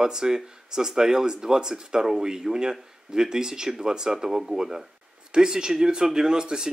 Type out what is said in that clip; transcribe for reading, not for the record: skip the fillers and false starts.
Состоялась 22 июня 2020 года. В 1997